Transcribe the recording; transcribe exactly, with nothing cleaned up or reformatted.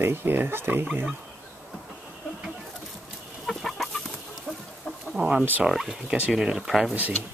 Stay here, stay here. Oh, I'm sorry. I guess you needed a privacy.